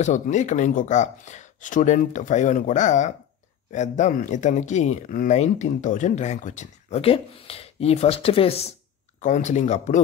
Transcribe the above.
అవుతుంది. ఇక్కడ ఇంకొక స్టూడెంట్ 5 అని కూడా వేద్దాం. ఇతనికి 19,000 ర్యాంక్ వచ్చింది. ఓకే, ఈ first phase counselling అప్పుడు.